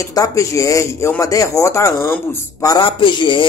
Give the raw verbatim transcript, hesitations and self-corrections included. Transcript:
Da P G R é uma derrota a ambos. Para a P G